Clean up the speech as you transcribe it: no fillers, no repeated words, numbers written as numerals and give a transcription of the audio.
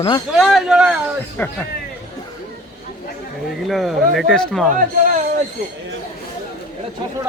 না? এইগুলো লেটেস্ট মাল।